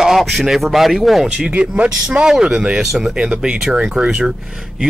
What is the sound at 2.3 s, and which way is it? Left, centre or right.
Speech, centre.